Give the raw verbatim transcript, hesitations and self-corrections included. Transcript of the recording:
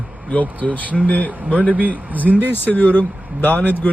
Yoktu. Şimdi böyle bir zinde hissediyorum. Daha net.